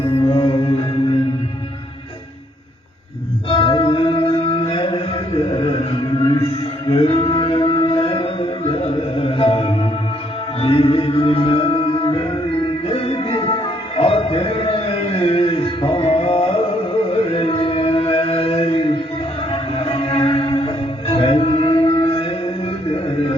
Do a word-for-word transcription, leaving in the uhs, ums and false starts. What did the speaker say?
Ben neden düştüm neden bilmem, böyle bir ateş pareye. Ben neden